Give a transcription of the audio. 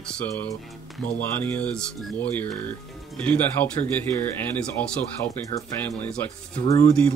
So Melania's lawyer, the dude that helped her get here and is also helping her family, is like through the